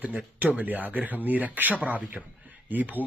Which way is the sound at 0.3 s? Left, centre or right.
Right.